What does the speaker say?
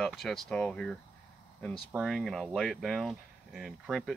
About chest tall here in the spring, and I'll lay it down and crimp it.